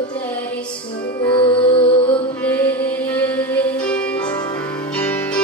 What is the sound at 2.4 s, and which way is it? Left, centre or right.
Music, centre.